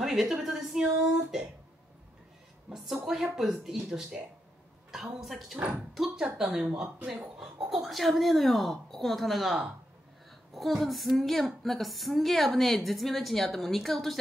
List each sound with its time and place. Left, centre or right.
0.0 s a woman's voice: centre
2.7 s a woman's voice: centre
6.5 s speech: centre
7.3 s a woman's voice: centre